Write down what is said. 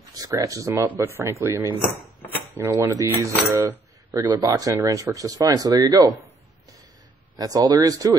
Scratches them up, but frankly, I mean, you know, one of these or a regular box end wrench works just fine. So there you go. That's all there is to it.